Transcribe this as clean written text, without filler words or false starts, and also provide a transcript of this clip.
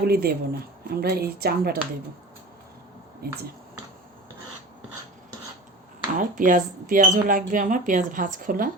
গুলি দেব না, আমরা এই চামড়াটা দেব। এই যে, আর পেঁয়াজও লাগবে আমার, পেঁয়াজ ভাজ খোলা।